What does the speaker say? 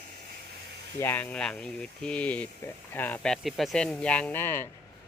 ยางหลังอยู่ที่80%ยางหน้า